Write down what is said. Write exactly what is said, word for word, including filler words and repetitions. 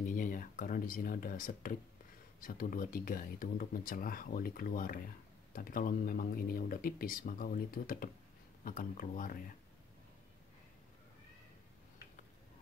Ininya ya, karena di sini ada strip satu dua tiga itu untuk mencelah oli keluar ya. Tapi kalau memang ininya udah tipis, maka oli itu tetap akan keluar ya.